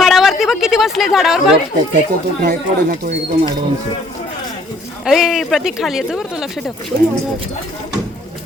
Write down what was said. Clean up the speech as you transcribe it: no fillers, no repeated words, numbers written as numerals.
झाडावरती बघ किती बसले झाडावर बघ. त्याचा तो ट्रायपॉड आहे ना, तो एकदम ॲडव्हान्स आहे. अरे प्रतीक, खाली येतो बरं तो, लक्ष ठेव.